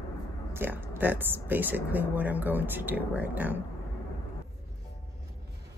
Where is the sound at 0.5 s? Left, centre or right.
Centre.